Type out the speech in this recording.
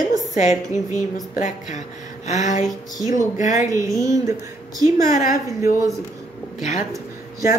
Demos certo em virmos para cá. Ai, que lugar lindo, que maravilhoso. O gato já